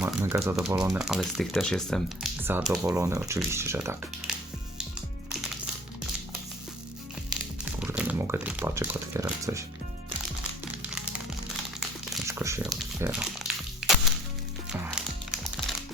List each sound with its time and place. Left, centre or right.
0.0 s speech: centre
7.6 s speech: centre
11.8 s crumpling: centre
14.7 s music: centre